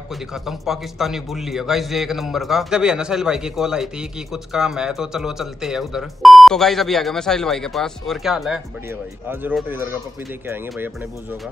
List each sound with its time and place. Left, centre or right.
0.3 s a man's voice: centre